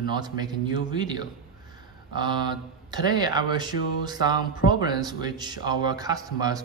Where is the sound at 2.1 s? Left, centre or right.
Centre.